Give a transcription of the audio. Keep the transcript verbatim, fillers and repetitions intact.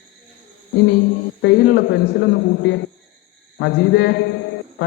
ഇനി കയ്യിലുള്ള പെൻസിലൊന്ന് കൂട്ടിയേ മജീദേ.